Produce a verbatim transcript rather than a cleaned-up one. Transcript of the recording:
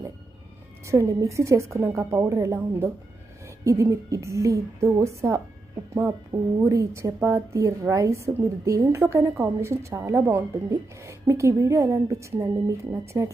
చూడండి, మిక్సీ చేసుకున్నాక పౌడర్ ఎలా ఉందో. ఇది మీరు ఇడ్లీ, దోశ, ఉప్మా, పూరి, చపాతీ, రైస్, మీరు దేంట్లోకైనా కాంబినేషన్ చాలా బాగుంటుంది. మీకు ఈ వీడియో ఎలా అనిపించిందండి? మీకు నచ్చినట్లు.